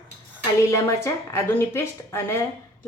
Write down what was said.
આ લીલા મરચાં, આદુની પેસ્ટ અને.